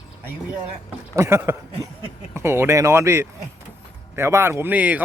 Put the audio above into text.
อายุเยอะแล้ว โอ้โหแน่นอนพี่ แถวบ้านผมนี่เขา